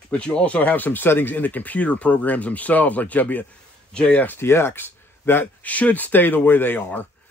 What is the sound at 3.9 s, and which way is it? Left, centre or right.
Speech, centre.